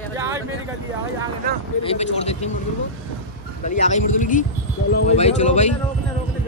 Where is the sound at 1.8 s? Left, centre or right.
Centre.